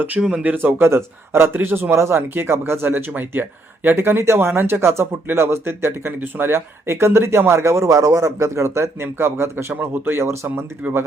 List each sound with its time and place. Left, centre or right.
0.2 s speech: centre
0.5 s speech: right